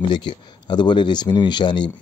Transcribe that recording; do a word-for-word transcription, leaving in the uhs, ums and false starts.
റൂമിലേക്ക്. അതുപോലെ രശ്മിനും ഇഷാനിയും.